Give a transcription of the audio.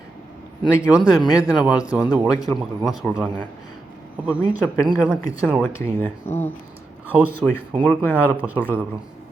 இன்றைக்கி வந்து மே தின வாழ்த்து வந்து உழைக்கிற மக்களுக்குலாம் சொல்கிறாங்க. அப்போ வீட்டில் பெண்கள்லாம் கிச்சனை உழைக்கிறீங்களே, ஹவுஸ் ஒய்ஃப், உங்களுக்குலாம் யார் இப்போ சொல்கிறது அப்புறம்?